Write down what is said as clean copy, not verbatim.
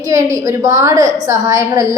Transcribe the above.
വേണ്ടി ഒരുപാട് സഹായങ്ങളെല്ലാം.